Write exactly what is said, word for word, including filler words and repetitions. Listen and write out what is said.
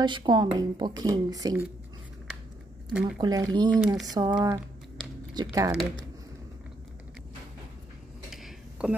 Elas comem um pouquinho, assim, uma colherinha só de cada. Como